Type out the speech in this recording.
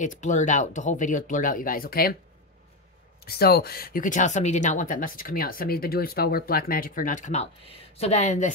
It's blurred out. The whole video is blurred out, you guys, okay? So you could tell somebody did not want that message coming out. Somebody's been doing spell work, black magic for it not to come out. So then the